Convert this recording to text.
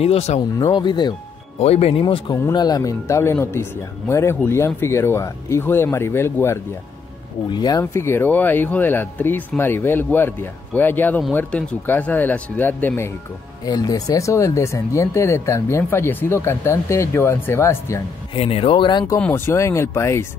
Bienvenidos a un nuevo video. Hoy venimos con una lamentable noticia. Muere Julián Figueroa, hijo de Maribel Guardia. Julián Figueroa, hijo de la actriz Maribel Guardia, fue hallado muerto en su casa de la Ciudad de México. El deceso del descendiente de también fallecido cantante Joan Sebastián generó gran conmoción en el país.